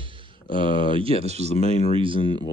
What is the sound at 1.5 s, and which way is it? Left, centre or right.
Speech, left.